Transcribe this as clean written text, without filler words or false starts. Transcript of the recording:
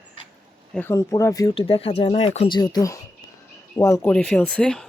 এখন পুরো ভিউটি দেখা যায় না এখন, যেহেতু ওয়াল করে ফেলছে।